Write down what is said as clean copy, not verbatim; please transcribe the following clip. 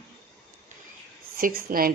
690.